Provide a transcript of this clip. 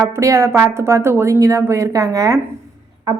அப்படியே அதை பார்த்து பார்த்து ஒதுங்கி தான் போயிருக்காங்க.